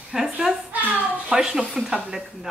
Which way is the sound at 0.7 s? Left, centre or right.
Right.